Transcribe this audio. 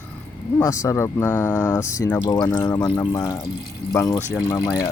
Masarap na sinabawan na naman na bangus yan mamaya.